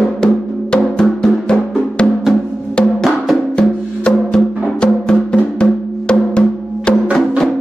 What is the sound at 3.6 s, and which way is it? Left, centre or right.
Music, centre.